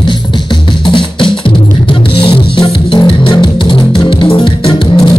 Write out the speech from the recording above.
(no speech)